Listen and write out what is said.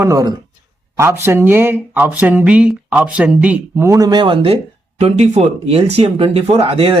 வருது. Option A, option B, option D மூணுமே வந்து 24, எல்சிஎம் 24 அதே.